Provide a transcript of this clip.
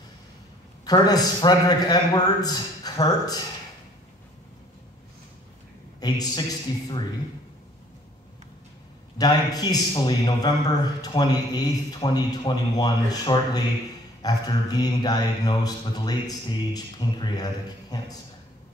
Curtis Frederick Edwards, Kurt, age 63, died peacefully November 28th, 2021, shortly after being diagnosed with late-stage pancreatic cancer.